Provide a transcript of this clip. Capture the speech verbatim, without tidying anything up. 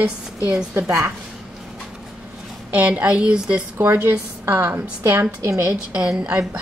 This is the back, and I use this gorgeous um, stamped image, and I